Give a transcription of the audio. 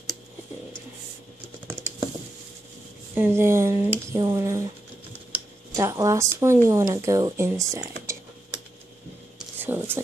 And then you want to, that last one, you want to go inside. So it's like